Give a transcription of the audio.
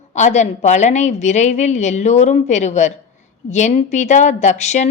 அதன் பலனை விரைவில் எல்லோரும் பெறுவர். என் பிதா தக்ஷனும்.